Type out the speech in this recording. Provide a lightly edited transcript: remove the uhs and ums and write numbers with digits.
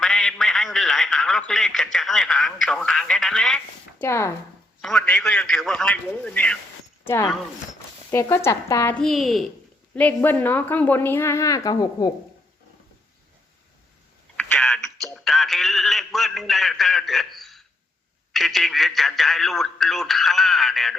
ไม่ให้หลายหางล็อกเลขฉันจะให้หางสองหางแค่นั้นแหละ จ้า งวดนี้ก็ยังถือว่าให้เยอะเนี่ย จ้า แต่ก็จับตาที่เลขเบิ้ลเนาะข้างบนนี่55กับ66 จะจับตาที่เลขเบิ้ลนี่แหละแต่ที่จริงฉันจะให้รูดห้าเนี่ย